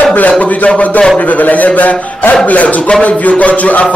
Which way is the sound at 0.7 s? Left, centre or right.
Left.